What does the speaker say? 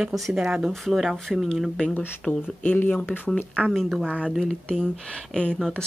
É considerado um floral feminino bem gostoso. Ele é um perfume amendoado, ele tem notas